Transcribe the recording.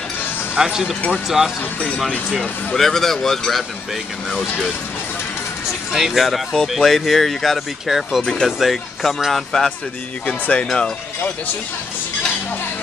Actually, the pork sausage is pretty money too. Whatever that was wrapped in bacon, that was good. You got a full plate here. You got to be careful because they come around faster than you can say no. Is that what this is?